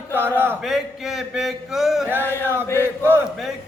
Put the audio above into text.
ಬೇಕೇ ಬೇಕು, ನ್ಯಾಯ ಬೇಕು. ಬೇಕೇ.